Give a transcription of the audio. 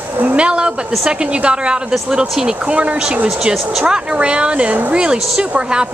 Mellow, but the second you got her out of this little teeny corner, she was just trotting around and really super happy.